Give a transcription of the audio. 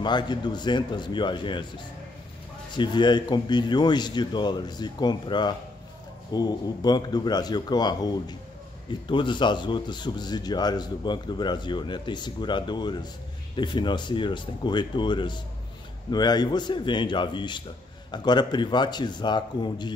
Mais de 200 mil agências. Se vier com bilhões de dólares e comprar o Banco do Brasil, que é uma holding, e todas as outras subsidiárias do Banco do Brasil, né? Tem seguradoras, tem financeiras, tem corretoras, não é? Aí você vende à vista. Agora, privatizar com